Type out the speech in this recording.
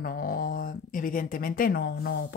No, evidentemente no.